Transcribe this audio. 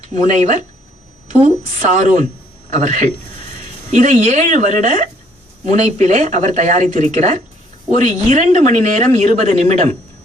முனைவர் பு சாரோன் அவர்கள். இதை 7 வருட முனைப்பிலே அவர் தயாரித்திருக்கிறார். ஒரு 2 மணி நேரம் 20 நிமிடம்.